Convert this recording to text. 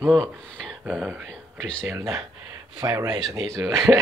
Maw hriselna fried rice a nih chu.